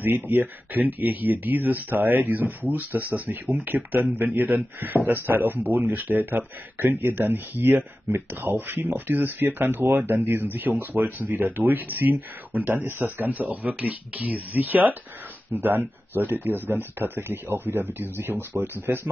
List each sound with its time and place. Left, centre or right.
0.0 s speech: right